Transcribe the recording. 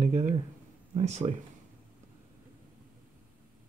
Together nicely.